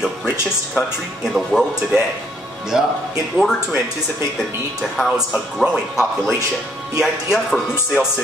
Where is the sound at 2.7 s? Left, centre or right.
Centre.